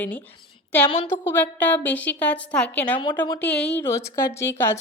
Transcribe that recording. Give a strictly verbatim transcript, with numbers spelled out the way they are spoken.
নিই। তেমন তো খুব একটা বেশি কাজ থাকে না, মোটামুটি এই রোজকার যেই কাজ।